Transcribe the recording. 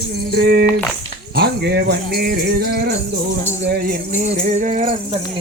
என்று அங்கே பன்னீரு கரந்தோங்க எண்ணீரு கரந்தண்ணி.